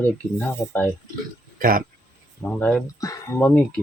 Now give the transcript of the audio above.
ได้กินเฮาก็ไป ครับ หม่องใดบ่มีกิน